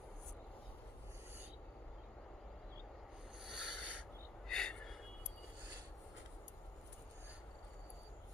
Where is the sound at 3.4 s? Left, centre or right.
Centre.